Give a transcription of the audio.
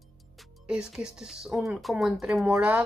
Es que este es un como entre morado.